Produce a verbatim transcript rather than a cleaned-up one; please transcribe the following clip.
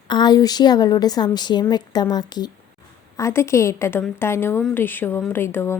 ആയുഷി അവളുടെ സംശയം വ്യക്തമാക്കി. അത് കേട്ടതും തനുവും റിഷുവും റിതുവും.